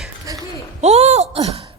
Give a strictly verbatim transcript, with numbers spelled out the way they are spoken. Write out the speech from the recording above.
오!